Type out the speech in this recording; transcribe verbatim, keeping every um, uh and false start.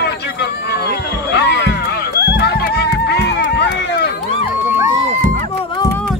Chicos, vamos, vamos, vamos.